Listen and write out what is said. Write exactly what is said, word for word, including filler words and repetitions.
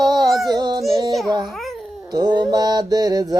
স্বজনেরা তোমাদের।